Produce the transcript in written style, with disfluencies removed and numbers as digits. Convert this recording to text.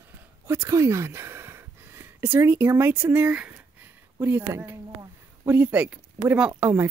What's going on? Is there any ear mites in there? What do you think? Anymore. What do you think? What about, oh, my